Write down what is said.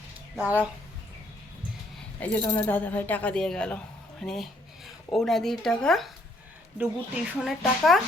দাঁড়াও, এই যে তোমার দাদাভাই টাকা দিয়ে গেল, মানে ওনাদির টাকা, ডুবুর টিউশনের টাকা।